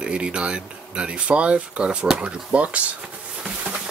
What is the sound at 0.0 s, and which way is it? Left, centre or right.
Speech, right.